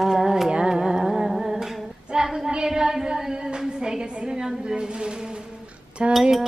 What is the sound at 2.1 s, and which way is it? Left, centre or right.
Child singing, centre.